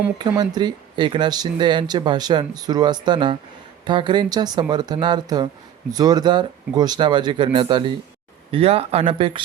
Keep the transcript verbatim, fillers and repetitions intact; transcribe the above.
उपमुख्यमंत्री एकनाथ शिंदे यांचे भाषण सुरू असताना ठाकरेंच्या समर्थनार्थ जोरदार घोषणाबाजी करण्यात आली. या अनपेक्षित.